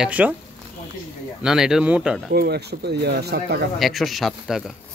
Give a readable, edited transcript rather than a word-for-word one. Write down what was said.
100? না না, এটার মোটাটা। ও 107 টাকা। 107 টাকা।